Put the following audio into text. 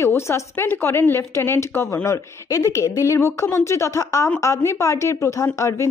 Suspend করেন lieutenant governor. এদিকে দিল্লির মুখ্যমন্ত্রী তথা আম আদমি পার্টির প্রধান অরবিন্দ